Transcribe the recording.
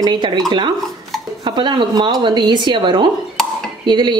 நெய் தடவிக்கலாம். அப்போ தான் நமக்கு மாவு வந்து ஈஸியாக வரும். இதில்.